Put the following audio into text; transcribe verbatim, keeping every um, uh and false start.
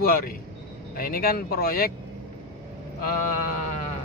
Hari. Nah, ini kan proyek eh,